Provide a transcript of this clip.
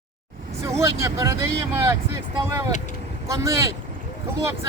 Сьогодні передаємо цих сталевих коней хлопцям.